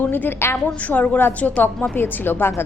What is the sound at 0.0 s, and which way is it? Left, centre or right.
Speech, left.